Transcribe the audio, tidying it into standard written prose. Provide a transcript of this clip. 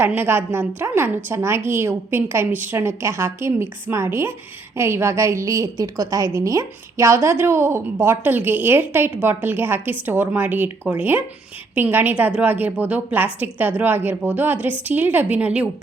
ತಣ್ಣಗಾದ ನಂತರ ನಾನು ಚೆನ್ನಾಗಿ ಉಪ್ಪಿನಕಾಯಿ ಮಿಶ್ರಣಕ್ಕೆ ಹಾಕಿ ಮಿಕ್ಸ್ ಮಾಡಿ ಇವಾಗ ಇಲ್ಲಿ ಎತ್ತಿಟ್ಕೋತಾ ಇದ್ದೀನಿ. ಯಾವುದಾದ್ರೂ ಬಾಟಲ್ಗೆ, ಏರ್ ಟೈಟ್ ಬಾಟಲ್ಗೆ ಹಾಕಿ ಸ್ಟೋರ್ ಮಾಡಿ ಇಟ್ಕೊಳ್ಳಿ. ಪಿಂಗಾಣಿದಾದರೂ ಆಗಿರ್ಬೋದು, ಪ್ಲಾಸ್ಟಿಕ್ದಾದರೂ ಆಗಿರ್ಬೋದು, ಆದರೆ ಸ್ಟೀಲ್ ಡಬ್ಬಿನಲ್ಲಿ.